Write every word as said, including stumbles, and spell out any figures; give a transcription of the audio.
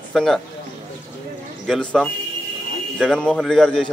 ఖచ్చితంగా గెలుస్తాం. జగన్మోహన్ రెడ్డి గారు చేసిన.